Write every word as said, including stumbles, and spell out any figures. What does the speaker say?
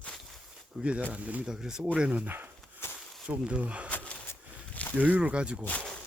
그게 잘 안 됩니다. 그래서 올해는 좀 더 여유를 가지고.